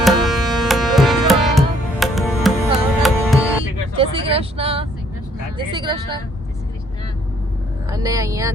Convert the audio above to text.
જય શ્રી કૃષ્ણ, જય શ્રી કૃષ્ણ. અને અહીંયા.